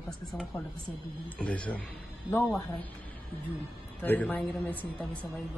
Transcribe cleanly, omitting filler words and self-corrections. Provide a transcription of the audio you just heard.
Parce que sama xol dafa sedd bu Ndeysaan. Loo wax rek juum. Te maa ngi remercier tamit samay.